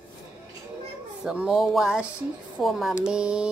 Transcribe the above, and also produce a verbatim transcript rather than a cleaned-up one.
Some more washi for my man.